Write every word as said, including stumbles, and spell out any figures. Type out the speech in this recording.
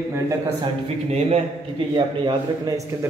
मेंढक का scientific name है, ठीक है, ये आपने याद रखना है। इसके अंदर।